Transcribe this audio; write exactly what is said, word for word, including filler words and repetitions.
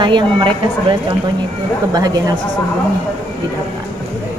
Yang mereka sebenarnya contohnya itu kebahagiaan yang sesungguhnya didapat.